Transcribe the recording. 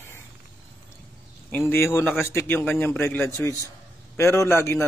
Hindi ho nakastick yung kanyang brake light switch. Pero lagi na